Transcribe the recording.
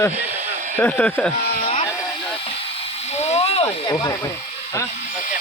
โอ้โห